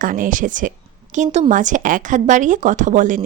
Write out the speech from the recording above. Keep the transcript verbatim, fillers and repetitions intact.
কানে এসেছে, কিন্তু মাঝে এক হাত বাড়িয়ে কথা বলেনি।